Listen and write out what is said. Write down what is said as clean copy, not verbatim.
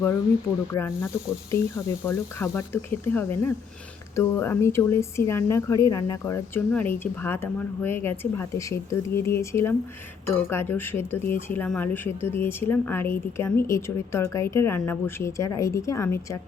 গরমই পড়ুক, রান্না তো করতেই হবে বলো, খাবার তো খেতে হবে না। তো আমি চলে এসেছি রান্নাঘরে রান্না করার জন্য। আর এই যে ভাত আমার হয়ে গেছে, ভাতে সেদ্ধ দিয়ে দিয়েছিলাম, তো গাজর সেদ্ধ দিয়েছিলাম, আলু সেদ্ধ দিয়েছিলাম, আর এইদিকে আমি এঁচোড়ের তরকারিটা রান্না বসিয়েছি। আর এইদিকে আমের চাটনি।